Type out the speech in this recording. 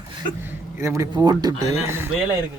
இதை இப்படி போட்டுட்டு வேலை இருக்கு.